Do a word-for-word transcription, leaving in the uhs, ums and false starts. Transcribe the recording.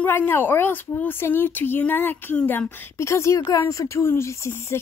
Right now, or else we will send you to United Kingdom because you're grounded for two hundred sixty-six.